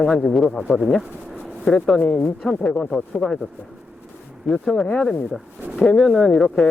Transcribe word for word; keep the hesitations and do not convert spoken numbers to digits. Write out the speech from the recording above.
가능한지 물어봤거든요. 그랬더니 이천백 원 더 추가해줬어요. 요청을 해야 됩니다. 되면은 이렇게.